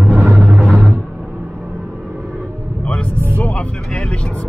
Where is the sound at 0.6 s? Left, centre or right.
Centre.